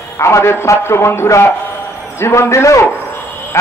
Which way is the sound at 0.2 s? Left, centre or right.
Left.